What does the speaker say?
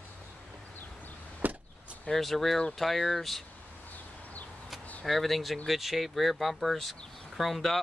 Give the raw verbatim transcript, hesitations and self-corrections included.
There's the rear tires. Everything's in good shape. Rear bumpers chromed up.